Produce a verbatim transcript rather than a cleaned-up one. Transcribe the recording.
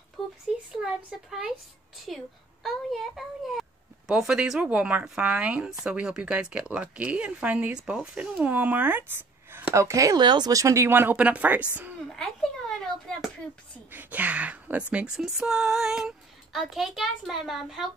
Poopsie Slime Surprise two. Oh yeah, oh yeah. Both of these were Walmart finds, so we hope you guys get lucky and find these both in Walmart. Okay, Lils, which one do you want to open up first? Mm, I think I want to open up Poopsie. Yeah, let's make some slime. Okay, guys, my mom helped.